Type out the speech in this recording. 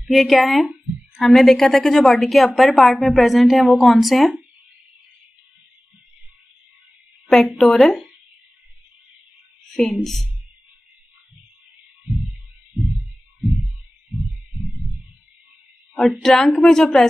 ये क्या है? हमने देखा था कि जो बॉडी के अपर पार्ट में प्रेजेंट है वो कौन से हैं? Pectoral fins. और ट्रंक में जो